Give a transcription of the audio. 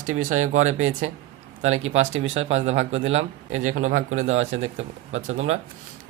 বিষয়ে গড়ে পেয়েছে, তাহলে কি পাঁচটি বিষয় 5 দিয়ে ভাগ করে দিলাম, এই যেখানে ভাগ করে দেওয়া আছে দেখতে পাচ্ছ তোমরা।